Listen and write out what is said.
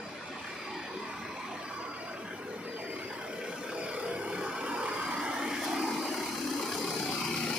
(no speech)